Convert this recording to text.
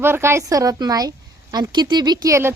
बर काय सरत नाही आणि किती बी केलं.